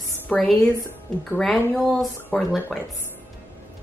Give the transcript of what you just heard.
Sprays, granules, or liquids?